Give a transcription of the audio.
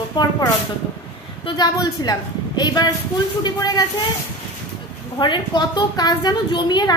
পরপর অন্তত। তো যা বলছিলাম, এইবার স্কুল ছুটি পড়ে গেছে, ঘরের কত কাজ যেন জমিয়ে।